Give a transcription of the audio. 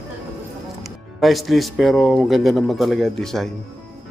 Price list pero maganda naman talaga design.